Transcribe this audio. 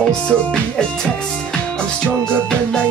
Also be a test. I'm stronger than I.